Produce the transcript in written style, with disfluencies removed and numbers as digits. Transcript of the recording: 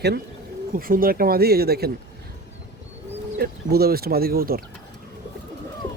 দেখেন খুব সুন্দর একটা মাদি, এই যে দেখেন বুদাপেস্ট মাদি কবুতর।